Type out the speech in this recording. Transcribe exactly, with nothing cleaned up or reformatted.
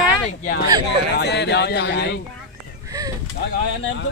Tuyệt vời. Rồi chị vô nha chị. Rồi rồi anh em.